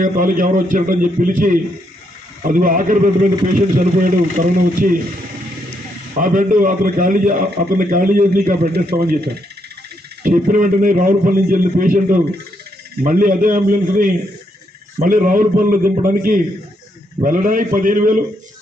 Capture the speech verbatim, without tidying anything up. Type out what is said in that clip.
తాలూకు ఎవరు వచ్చారని చెప్పి పిలిచి, అది ఆఖరి బెడ్ మీద పేషెంట్ చనిపోయాడు కరోనా వచ్చి, ఆ బెడ్ అతను ఖాళీ అతన్ని ఖాళీ చేసి నీకు ఆ బెడ్ ఇస్తామని చెప్పారు. చెప్పిన వెంటనే రావులపల్లి నుంచి వెళ్ళిన పేషెంట్ మళ్ళీ అదే అంబులెన్స్ని మళ్ళీ రావులపల్లిలో దింపడానికి వెళ్ళడానికి పదిహేను వేలు.